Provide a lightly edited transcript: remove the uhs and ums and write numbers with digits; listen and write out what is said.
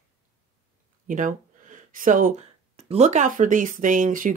You know? So look out for these things, you